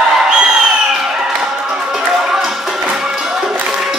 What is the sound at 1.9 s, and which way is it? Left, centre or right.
Music, centre.